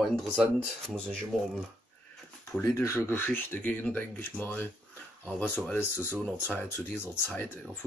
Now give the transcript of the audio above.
Interessant, muss nicht immer um politische Geschichte gehen, denke ich mal. Aber was so alles zu so einer Zeit, zu dieser Zeit erfunden.